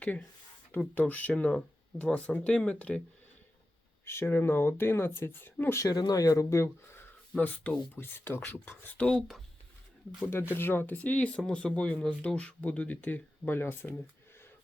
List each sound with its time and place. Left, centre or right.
0.0 s speech: centre
4.0 s speech: left
5.8 s speech: left
7.3 s speech: left
7.9 s speech: left
9.0 s speech: centre
10.5 s speech: left